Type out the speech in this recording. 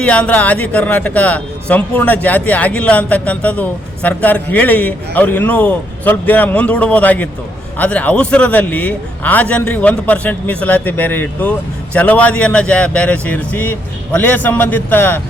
ಆಂಧ್ರ ಆದಿ ಕರ್ನಾಟಕ ಸಂಪೂರ್ಣ ಜಾತಿ ಆಗಿಲ್ಲ ಅಂತಕ್ಕಂಥದ್ದು ಸರ್ಕಾರಕ್ಕೆ ಹೇಳಿ ಅವ್ರು ಇನ್ನೂ ಸ್ವಲ್ಪ ದಿನ ಮುಂದೂಡ್ಬೋದಾಗಿತ್ತು. ಆದರೆ ಅವಸರದಲ್ಲಿ ಆ ಜನರಿಗೆ 1% ಮೀಸಲಾತಿ ಬೇರೆ ಇಟ್ಟು, ಛಲವಾದಿಯನ್ನು ಬೇರೆ ಸೇರಿಸಿ, ವಲಯ ಸಂಬಂಧಿತ.